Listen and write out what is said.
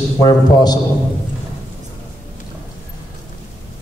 Wherever possible.